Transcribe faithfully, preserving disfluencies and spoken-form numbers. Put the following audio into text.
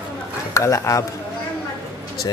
Uqala apha.